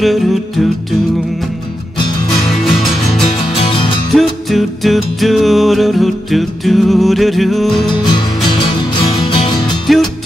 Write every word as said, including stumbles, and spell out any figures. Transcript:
Do do do do. Do do do do do do do do do. Do.